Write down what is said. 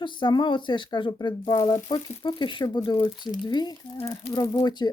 Сама оце ж кажу, придбала. Поки що буду оці дві в роботі.